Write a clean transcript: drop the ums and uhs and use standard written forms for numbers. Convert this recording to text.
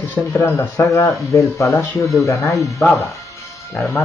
Se centra en la saga del Palacio de Uranai Baba, la hermana.